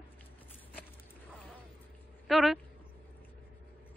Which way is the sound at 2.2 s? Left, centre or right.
Centre.